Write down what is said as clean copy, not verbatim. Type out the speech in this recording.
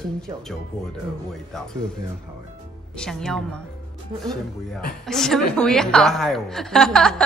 酒粕的味道，这个非常好哎。想要吗？先不要，先不要，你不要害我。